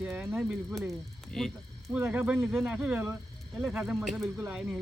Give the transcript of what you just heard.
નહીં બિલકુલ એ. હું રઘાભાઈ લીધે નાખ્યું વહેલો, એટલે ખાધા મજા બિલકુલ આવી નહીં.